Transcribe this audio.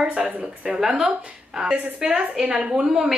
Sabes de lo que estoy hablando. Desesperas en algún momento.